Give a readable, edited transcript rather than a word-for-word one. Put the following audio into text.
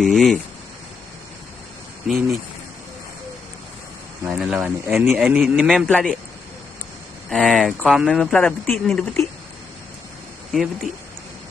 Ni, ni. Mana lawan ni? Ni mem pla di. Khom mem pla da peti, ni da peti. Ni da peti.